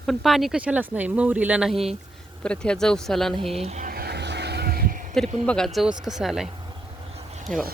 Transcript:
पण पाणी कशालाच नाही, मोहरीला नाही, परत ह्या जवसाला नाही. तरी पण बघा जवस कसा आलाय. हे बघा.